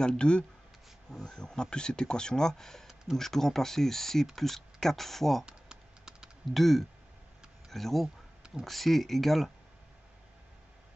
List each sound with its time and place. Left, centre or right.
0.0 s speech: centre
5.4 s typing: centre
6.5 s speech: centre